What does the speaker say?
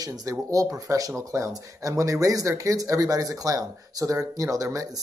They were all professional clowns. And when they raise their kids, everybody's a clown. So they're, you know, they're.